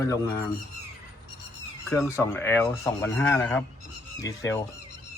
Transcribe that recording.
โรงงาน เครื่อง 2L 2005 นะครับ ดีเซล